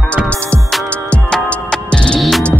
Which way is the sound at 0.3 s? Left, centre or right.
Left.